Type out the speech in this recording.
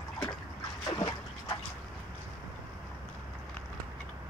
(no speech)